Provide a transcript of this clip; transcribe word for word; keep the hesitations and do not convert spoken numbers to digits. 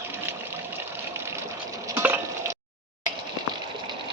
(no speech)